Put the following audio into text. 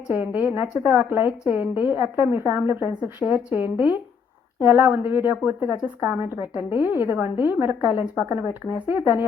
చేయండి. నచ్చితే ఒక లైక్ చేయండి. అట్లే మీ ఫ్యామిలీ ఫ్రెండ్స్కి షేర్ చేయండి. ఎలా ఉంది వీడియో పూర్తిగా చూసి కామెంట్ పెట్టండి. ఇదిగోండి, మిరపకాయలు నుంచి పక్కన పెట్టుకునేసి ధనియా.